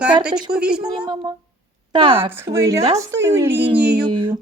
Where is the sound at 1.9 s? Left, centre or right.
Right.